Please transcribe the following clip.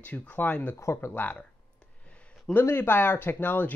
To climb the corporate ladder. Limited by our technology.